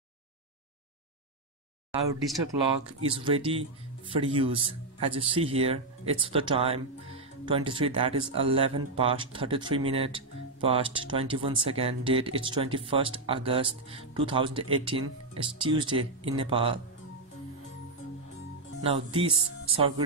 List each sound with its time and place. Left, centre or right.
3.1 s speech: centre
18.8 s speech: centre